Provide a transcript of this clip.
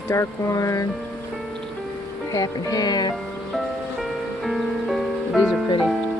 Dark one, half and half. These are pretty.